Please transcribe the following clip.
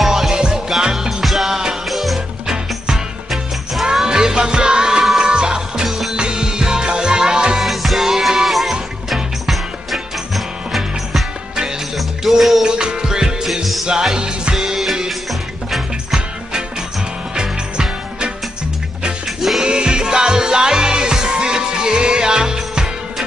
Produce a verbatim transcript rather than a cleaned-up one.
Call it ganja. Never mind, got to legalize it. And don't criticize it. Legalize it, yeah.